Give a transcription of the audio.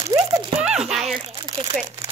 Where's the bag? Liar. Okay, quick.